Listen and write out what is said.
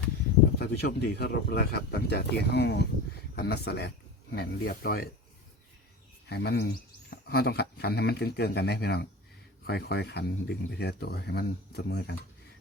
ครับท่านผู้ชมที่เคารพนะครับ หลังจากที่เฮาขันน็อตสแลกแน่นเรียบร้อย ให้มันเฮาต้องขันให้มันเกินๆกันนะพี่น้อง ค่อยๆขันดึงไปทีละตัวให้มันเสมอกัน